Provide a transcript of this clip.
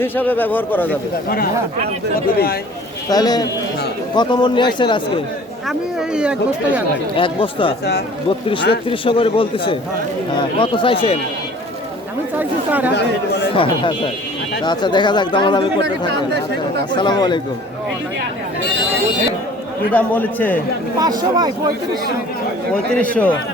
হিসাবে ব্যবহার করা যাবে। তাহলে কত মন নিয়ে আসছেন আজকে? আমি এই এক বস্তাই আনছি। এক বস্তা 3200-3300 করে বলতেছে। হ্যাঁ, কত চাইছেন? আমি চাইছি 4000। আচ্ছা, দেখা যাক, দামাদামি করতে থাকেন। আচ্ছা, আসসালামু আলাইকুম। কি দাম বলেছে? 500 ভাই, 3500। 3500।